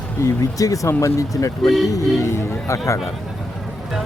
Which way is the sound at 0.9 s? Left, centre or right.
Left.